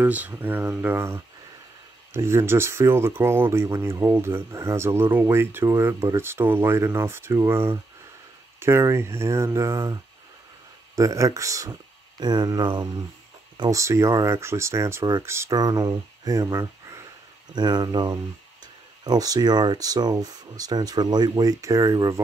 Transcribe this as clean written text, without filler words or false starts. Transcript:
And you can just feel the quality when you hold it. It has a little weight to it, but it's still light enough to carry. And the X in LCR actually stands for external hammer, and LCR itself stands for lightweight carry revolver.